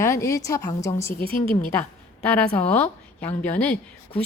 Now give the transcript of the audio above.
1차 방정식이 생깁니다. 따라서 양변을